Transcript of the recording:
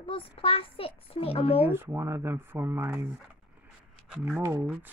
Those plastics make a mold. I'm gonna use one of them for my molds.